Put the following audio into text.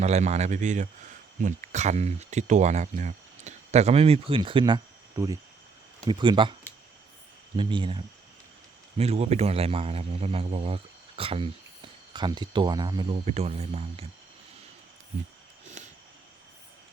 อะไรมานะพี่ๆเดี๋ยวเหมือนคันที่ตัวนะครับนะครับ แต่ก็ไม่มีผื่นขึ้นนะ ดูดิ มีผื่นปะ ไม่มีนะครับ ไม่รู้ว่าไปโดนอะไรมานะครับน้องต้นไม้ก็บอกว่าคัน คันที่ตัวนะ ไม่รู้ว่าไปโดนอะไรมาเหมือนกัน นี่